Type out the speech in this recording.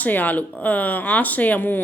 ఆశ్రయము.